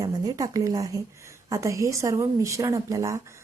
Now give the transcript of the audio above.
त्यामध्ये टाकलेलं आहे. आता हे सर्व मिश्रण आपल्याला